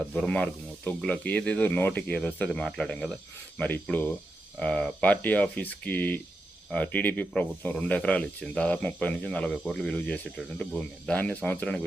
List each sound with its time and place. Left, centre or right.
0.0 s speech: centre
2.5 s speech: centre
3.6 s speech: left
4.6 s speech: centre
5.0 s speech: left; by 9.9 s centre
9.9 s speech: centre